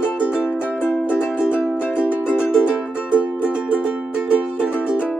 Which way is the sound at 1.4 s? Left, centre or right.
Centre.